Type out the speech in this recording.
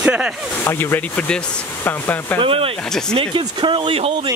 Are you ready for this? Bam, bam, bam. Wait, wait, wait. Nick is currently holding.